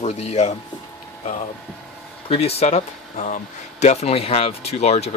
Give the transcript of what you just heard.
the previous setup. Definitely have too large of